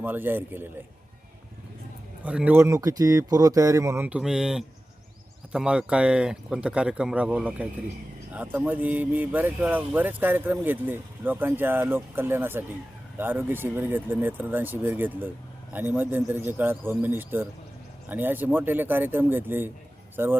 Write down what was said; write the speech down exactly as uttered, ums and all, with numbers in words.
मला जाहीर केलेलं आहे. बरं, निवडणुकीची पूर्वतयारी म्हणून तुम्ही आता मग काय कोणता कार्यक्रम राबवला काहीतरी? आता मध्ये मी बरेच वेळा बरेच कार्यक्रम घेतले लोकांच्या लोककल्याणासाठी. आरोग्य शिबिर घेतलं, नेत्रदान शिबिर घेतलं आणि मध्यंतरीच्या काळात होम मिनिस्टर आणि असे मोठेले कार्यक्रम घेतले सर्व.